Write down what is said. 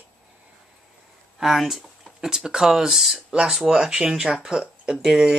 And it's because last water change I put a bit